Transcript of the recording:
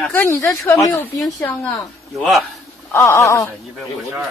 哥，你这车没有冰箱啊？有啊。哦哦哦。 152。